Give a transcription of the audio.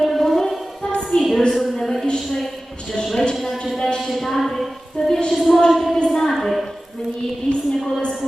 Були, та в світ розумними ішли. Що швидше навчитесь читати, то більше зможете пізнати. Мені є пісня колискову.